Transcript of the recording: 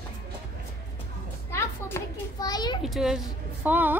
That for making fire? It was for.